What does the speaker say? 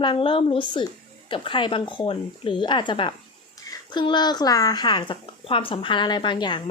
ลังเริ่มรู้สึกกับใครบางคน หรืออาจจะแบบ เพิ่งเลิกลาห่างจากความสัมพันธ์อะไรบางอย่าง